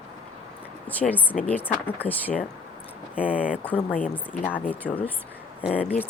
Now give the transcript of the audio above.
İçerisine bir tatlı kaşığı kuru mayamızı ilave ediyoruz. Bir